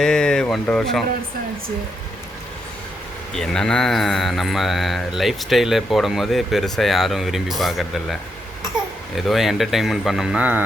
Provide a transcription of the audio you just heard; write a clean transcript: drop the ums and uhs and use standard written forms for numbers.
1.5 வருஷம். 1.5 வருஷம் ஆச்சு. என்னென்னா நம்ம லைஃப் ஸ்டைலை போடும்போது பெருசாக யாரும் விரும்பி பார்க்கறதில்ல. ஏதோ என்டர்டெயின்மெண்ட் பண்ணோம்னா.